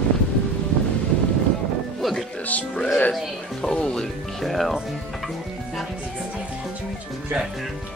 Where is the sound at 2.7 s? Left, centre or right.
Centre.